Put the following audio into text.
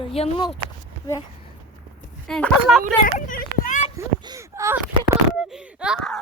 Yanına otur ve Allah belanı.